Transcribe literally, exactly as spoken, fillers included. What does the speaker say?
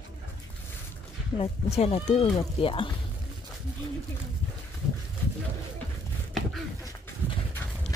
Là xe là tư nhật tiện.